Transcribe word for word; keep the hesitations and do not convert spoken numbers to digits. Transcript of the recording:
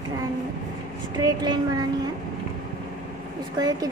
Straight line बनानी है। इसको एक।